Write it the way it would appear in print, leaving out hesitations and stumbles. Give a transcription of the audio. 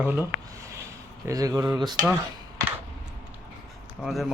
হলো। এই যে গরুর গোস্ত আমাদের।